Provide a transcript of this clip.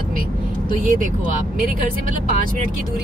में। तो ये देखो आप, मेरे घर से मतलब 5 मिनट की दूरी।